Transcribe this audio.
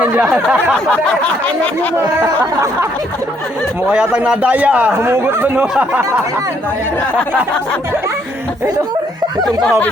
Dyan. Mukha yatang nadaya ah. Humugot dun oh. Itong pahapit.